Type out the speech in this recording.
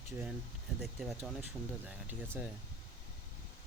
Restaurant দেখতে পাচ্ছ, অনেক সুন্দর জায়গা, ঠিক আছে।